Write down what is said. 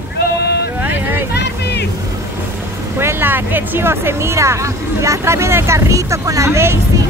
Ay, ay. Huela, qué chivo se mira. Y atrás viene el carrito con la Daisy.